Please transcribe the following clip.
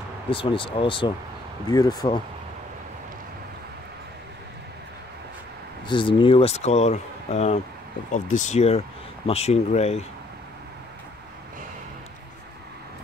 This one is also beautiful. This is the newest color of this year, machine gray.